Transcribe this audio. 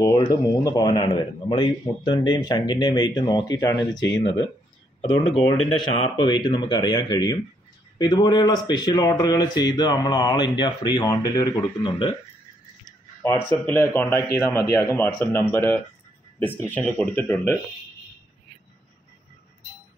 Gold 3 പവനാണ് വരുന്നത്. നമ്മൾ ഈ മുത്തിന്റെയും ശംഖിന്റെയും വെയിറ്റ് നോക്കിയിട്ടാണ് ഇത് ചെയ്യുന്നത്. അതുകൊണ്ട് ഗോൾഡിന്റെ ഷാർപ്പ് വെയിറ്റ് നമുക്കറിയാൻ കഴിയും. അപ്പോൾ ഇതുപോലെയുള്ള സ്പെഷ്യൽ ഓർഡറുകൾ ചെയ്ത് നമ്മൾ all India free home delivery കൊടുക്കുന്നുണ്ട്. വാട്സപ്പിൽ കോൺടാക്ട് ചെയ്താൽ മതിയാകും. വാട്സപ്പ് നമ്പർ ഡിസ്ക്രിപ്ഷനിൽ കൊടുത്തിട്ടുണ്ട്.